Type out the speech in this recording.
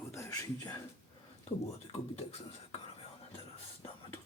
Woda już idzie. To było tylko biteksem zwykle robione. Teraz damy tu.